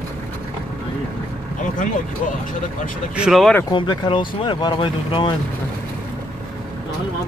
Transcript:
Ama kanka o aşağıdaki. Şura var ya komple kar olsun var ya, bu arabayı durduramayız burada. Oğlum.